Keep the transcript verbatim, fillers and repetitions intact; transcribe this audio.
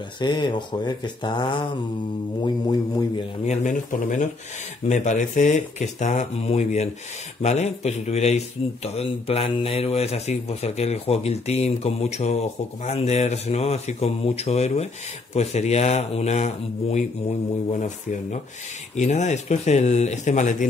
¿Eh? Ojo, eh, que está muy, muy, muy bien. A mí al menos, por lo menos, me parece que está muy bien, ¿vale? Pues si tuvierais todo en plan héroes así, pues el que el juego Kill Team con mucho juego Commanders, ¿no? Así con mucho héroe, pues sería una muy, muy, muy buena opción, ¿no? Y nada, esto es el, este maletín.